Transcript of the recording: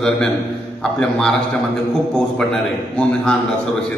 दरम्यान आपल्या महाराष्ट्रामध्ये खूप पाऊस पडणार आहे, म्हणून हा अंदाज सर्व.